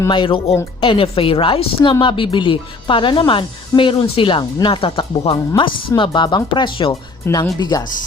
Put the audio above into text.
Mayroong NFA rice na mabibili para naman mayroon silang natatakbuhang mas mababang presyo ng bigas.